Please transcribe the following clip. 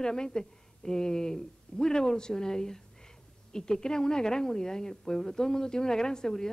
Realmente muy revolucionarias y que crean una gran unidad en el pueblo. Todo el mundo tiene una gran seguridad.